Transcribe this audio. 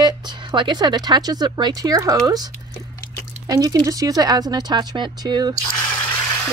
It, like I said, attaches it right to your hose, and you can just use it as an attachment to